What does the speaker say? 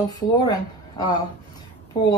Flooring, Polo.